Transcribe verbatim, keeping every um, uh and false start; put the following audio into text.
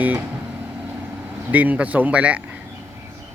ดินผสมไปแล้ว